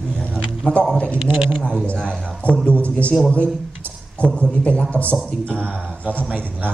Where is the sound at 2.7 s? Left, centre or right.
Left.